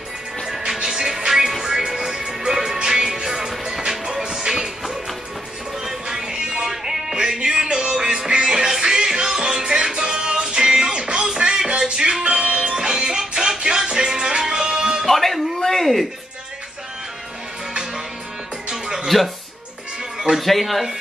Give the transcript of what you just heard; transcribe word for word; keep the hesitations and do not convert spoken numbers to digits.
She said free, roll the tree, overseas. When you know it's me, when I see you on ten toes, G, don't say that you know me. Tuck your chain and roll. Oh, they lit. Just or J Hus.